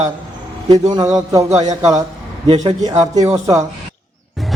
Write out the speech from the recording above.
ते 2014 या काळात देशाची अर्थव्यवस्था.